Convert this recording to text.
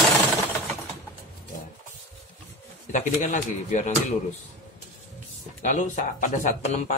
Ya. Kita ginikan lagi biar nanti lurus. Lalu pada saat